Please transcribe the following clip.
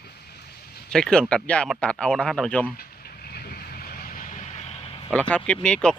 ใช้เครื่องตัดหญ้ามาตัดเอานะครับท่านผู้ชม เอาละครับคลิปนี้ก็